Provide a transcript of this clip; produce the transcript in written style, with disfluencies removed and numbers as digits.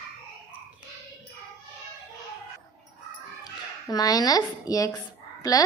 Minus x plus.